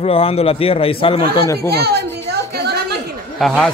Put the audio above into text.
Aflojando la tierra y sale un montón de espuma. En video quedó la máquina. Ajá.